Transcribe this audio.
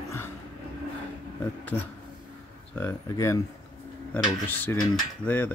But so again, that'll just sit in there.